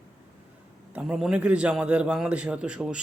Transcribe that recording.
আমরা মনে করি যে আমাদের বাংলাদেশে হয়তো সবুজ।